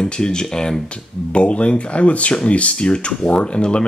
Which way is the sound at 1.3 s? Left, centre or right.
Left.